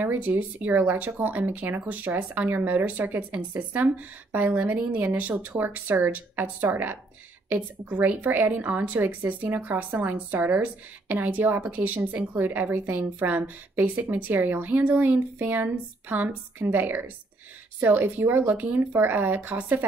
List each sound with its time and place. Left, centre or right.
0.0 s speech: right